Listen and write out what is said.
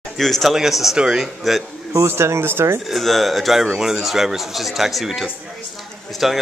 He was telling us a story that... Who was telling the story? A driver, one of his drivers, which is a taxi we took. He's telling